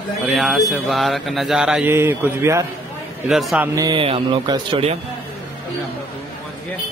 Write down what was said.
और यहाँ से बाहर का नज़ारा ये कूच बिहार, इधर सामने हम लोग का स्टेडियम। अभी हम लोग पहुँच गए।